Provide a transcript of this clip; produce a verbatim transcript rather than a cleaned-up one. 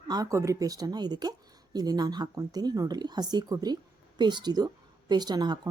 ಆ ಕೊಬ್ಬರಿ ಪೇಸ್ಟನ್ನು ಇದಕ್ಕೆ ಇಲ್ಲಿ ನಾನು ಹಾಕ್ಕೊತೀನಿ. ನೋಡ್ರಿ, ಹಸಿ ಕೊಬ್ಬರಿ ಪೇಸ್ಟ್ ಇದು. ಪೇಸ್ಟನ್ನು ಹಾಕ್ಕೊಂಡು.